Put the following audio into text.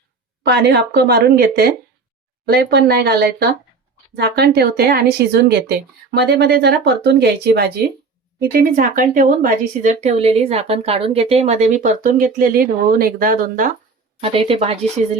पाणी हपकं मारून घेते, लय पण नाही घालायचं. झाकण ठेवते आणि शिजून घेते. मध्ये मध्ये जरा परतून घ्यायची भाजी. इथे मी झाकण ठेवून भाजी शिजत ठेवलेली, झाकण काढून घेते. मध्ये मी परतून घेतलेली ढवळून एकदा दोनदा. आता इथे भाजी शिजली.